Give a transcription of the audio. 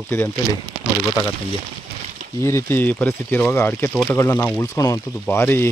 ಹೋಗ್ತಿದೆ ಅಂತೇಳಿ ನೋಡಿ ಗೊತ್ತಾಗತ್ತೆ ನಿಮಗೆ. ಈ ರೀತಿ ಪರಿಸ್ಥಿತಿ ಇರುವಾಗ ಅಡಿಕೆ ತೋಟಗಳನ್ನ ನಾವು ಉಳಿಸ್ಕೊಳ್ಳುವಂಥದ್ದು ಭಾರಿ.